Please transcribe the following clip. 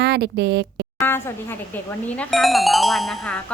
เด็กๆ สวัสดีค่ะเด็กๆ วันนี้นะคะหมามาวันนะคะ